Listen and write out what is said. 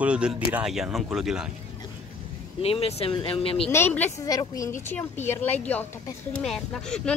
Quello di Ryan, non quello di Ryan. Nameless è un mio amico. Nameless 015 è un pirla, idiota, pezzo di merda. Non